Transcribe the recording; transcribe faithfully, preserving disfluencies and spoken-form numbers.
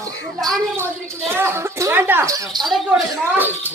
ஒரு ராணியம்மா வந்திருக்குதே. ஏண்டா அடக்க உடக்குமா?